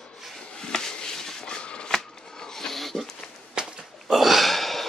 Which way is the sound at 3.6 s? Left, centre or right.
Right.